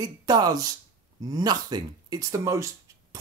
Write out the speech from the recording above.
It does nothing. It's the most